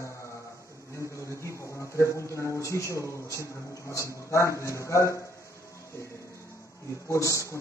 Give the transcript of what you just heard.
Dentro del equipo con los tres puntos en el bolsillo siempre es mucho más importante del local. Y después.